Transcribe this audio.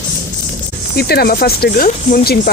ಇತ್ತೆ ನಮ್ಮ ಫಸ್ಟ್ಗೆ ಮುಂಚಿನ.